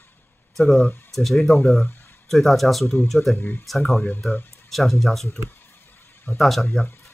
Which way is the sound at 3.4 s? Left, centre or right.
Left.